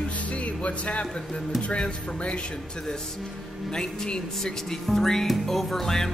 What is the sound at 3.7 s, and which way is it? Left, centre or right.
Speech, left.